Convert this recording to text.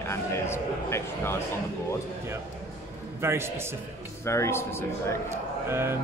And his extra card on the board. Yeah. Very specific. Very specific.